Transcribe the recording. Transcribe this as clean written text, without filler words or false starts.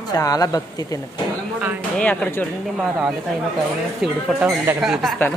చాలా భక్తి తినకు. అక్కడ చూడండి మా తాలూకా ఆయన ఒక ఆయన శివుడి ఫోటో ఉంది, అక్కడ చూపిస్తాను.